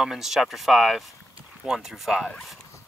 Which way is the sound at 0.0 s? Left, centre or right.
Centre.